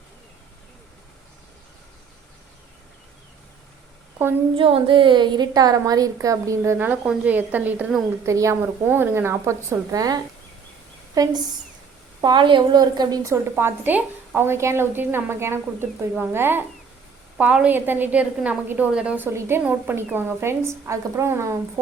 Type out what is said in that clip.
கொஞ்சம் வந்து இருட்டாகிற மாதிரி இருக்குது அப்படின்றதுனால கொஞ்சம் எத்தனை லிட்டர்னு உங்களுக்கு தெரியாமல் இருக்கும். இருங்க, நான் பார்த்து சொல்கிறேன் ஃப்ரெண்ட்ஸ். பால் எவ்வளோ இருக்குது அப்படின்னு சொல்லிட்டு பார்த்துட்டு அவங்க கேனில் ஊற்றிட்டு நம்ம கேனை கொடுத்துட்டு போயிடுவாங்க. பாலும் எத்தனை லிட்டர் இருக்குது நம்மக்கிட்ட ஒரு தடவை சொல்லிவிட்டு நோட் பண்ணிக்குவாங்க ஃப்ரெண்ட்ஸ். அதுக்கப்புறம் நான்.